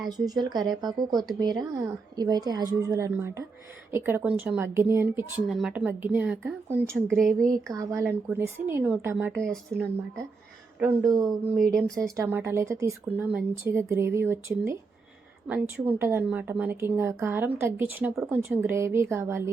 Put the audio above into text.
As usual కరివేపాకు, కొత్తిమీర ఇవైతే యాజ్ యూజువల్ అనమాట. ఇక్కడ కొంచెం మగ్గిని అనిపించింది అనమాట. మగ్గినాక కొంచెం గ్రేవీ కావాలనుకునేసి నేను టమాటో వేస్తున్నాను అనమాట. 2 మీడియం సైజ్ టమాటాలు అయితే తీసుకున్నా. మంచిగా గ్రేవీ వచ్చింది, మంచిగా ఉంటుంది అనమాట. మనకి ఇంకా కారం తగ్గించినప్పుడు కొంచెం గ్రేవీ కావాలి.